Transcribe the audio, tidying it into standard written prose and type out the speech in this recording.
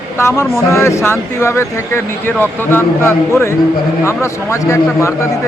তা আমার মনে হয় শান্তিভাবে থেকে নিজের রক্তদানটা করে আমরা সমাজকে একটা বার্তা দিতে।